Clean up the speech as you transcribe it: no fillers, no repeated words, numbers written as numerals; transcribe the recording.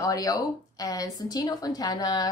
Audio and Santino Fontana.